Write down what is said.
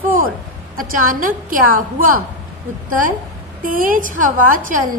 4. अचानक क्या हुआ? उत्तर, तेज हवा चलने।